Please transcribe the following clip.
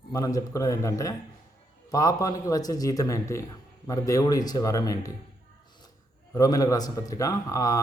మనం చెప్పుకునేది ఏంటంటే, పాపానికి వచ్చే జీతం ఏంటి, మరి దేవుడు ఇచ్చే వరం ఏంటి? రోమీయులకు రాసిన పత్రిక.